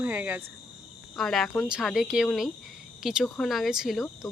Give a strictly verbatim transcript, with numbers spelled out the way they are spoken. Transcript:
হয়ে গেছে। আর এখন ছাদে কেউ নেই, কিছুক্ষণ আগে ছিল তো।